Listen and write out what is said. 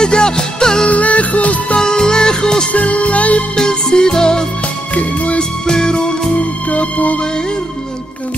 Ella, tan lejos, tan lejos en la inmensidad, que no espero nunca poderla alcanzar.